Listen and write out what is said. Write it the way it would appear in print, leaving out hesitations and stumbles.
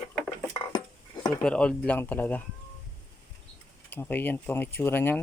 Super old lang talaga. Okay, yan po ang itsura niyan.